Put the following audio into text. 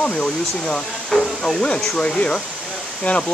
Sawmill using a winch right here and a